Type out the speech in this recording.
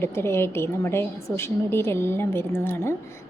അടുത്തിടെയായിട്ടേ നമ്മുടെ സോഷ്യൽ മീഡിയയിലെല്ലാം വരുന്നതാണ്.